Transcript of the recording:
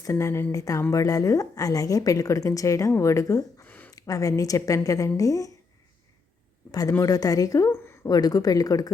తాంబూలాలు, అలాగే పెళ్లి కొడుకుని చేయడం, ఒడుగు అవన్నీ చెప్పాను కదండి. 13వ తారీఖు ఒడుగు పెళ్ళి కొడుకు.